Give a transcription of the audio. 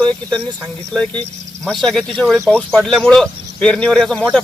की त्यांनी सांगितलंय की मशागतीच्या वेळी पाऊस पडल्यामुळं पेरणीवर याचा मोठ्या.